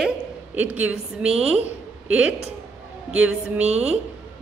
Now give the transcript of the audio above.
It gives me.